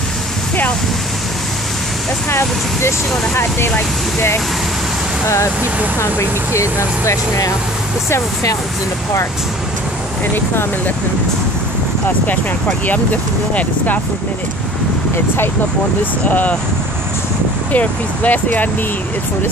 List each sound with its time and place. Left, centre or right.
3.3 s speech: left
5.9 s speech: left
10.3 s speech: left
16.3 s speech: left
17.7 s speech: left